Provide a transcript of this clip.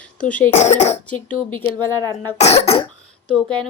তো সেই কারণে ভাবছি একটু বিকেলবেলা রান্না করবো। তো কেন?